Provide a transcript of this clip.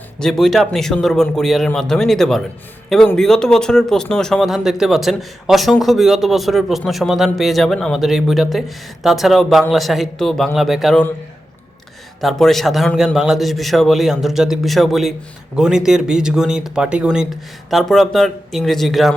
যে বইটা আপনি সুন্দরবন কুরিয়ারের মাধ্যমে নিতে পারবেন। এবং বিগত বছরের প্রশ্ন ও সমাধান দেখতে পাচ্ছেন, অসংখ্য বিগত বছরের প্রশ্ন সমাধান পেয়ে যাবেন আমাদের এই বইটাতে। তাছাড়াও বাংলা সাহিত্য, বাংলা ব্যাকরণ, তারপরে সাধারণ জ্ঞান, বাংলাদেশ বিষয়াবলী, আন্তর্জাতিক বিষয়াবলী, গণিতের বীজগণিত, পাটিগণিত, তারপর আপনার ইংরেজি গ্রামার।